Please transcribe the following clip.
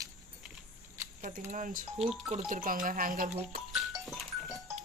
பார்த்தீங்கன்னா 5 ஹூக் கொடுத்துருக்காங்க, hanger hook.